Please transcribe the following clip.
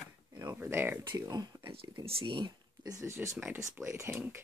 And over there too, as you can see, this is just my display tank.